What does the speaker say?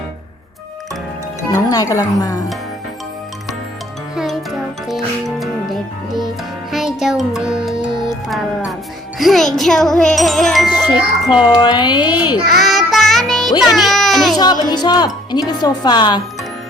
น้องนายกำลังมา ให้เจ้าเป็นเด็กดี ให้เจ้ามีพลัง ให้เจ้าเป็น Checkpoint อาตาใน อุ้ยอันนี้ชอบ อันนี้ชอบ อันนี้เป็นโซฟา